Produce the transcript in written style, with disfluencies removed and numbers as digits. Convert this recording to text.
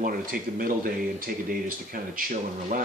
Wanted to take the middle day and take a day just to kind of chill and relax.